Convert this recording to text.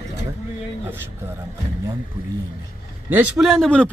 Puli yangi. Обшивка lar ham qilingan, puli yengil. Nechi pul endi buni?